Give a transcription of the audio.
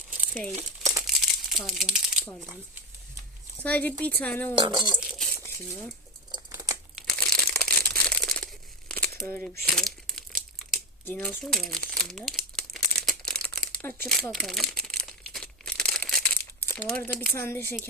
Şey, pardon, pardon. Sadece bir tane oyuncak çıkıyor. Şöyle bir şey. Dinozor var üstünde. Açıp bakalım. Bu arada bir tane de şeker.